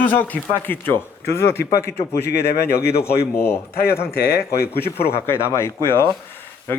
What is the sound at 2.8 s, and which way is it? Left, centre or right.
Speech, left.